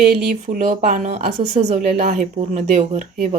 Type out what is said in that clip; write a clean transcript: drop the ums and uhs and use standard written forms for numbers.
वेली, फुलं, पानं असं सजवलेलं आहे पूर्ण देवघर. हे बघा.